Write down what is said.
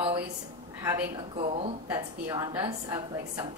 Always having a goal that's beyond us of like something.